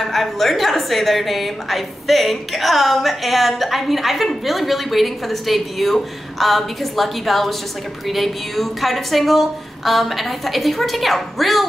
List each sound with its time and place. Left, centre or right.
0.0 s a woman's voice: centre